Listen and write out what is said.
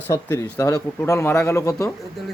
36। তাহলে টোটাল মারা গেল কত?